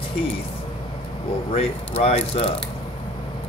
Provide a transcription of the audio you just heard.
Teeth will rise up.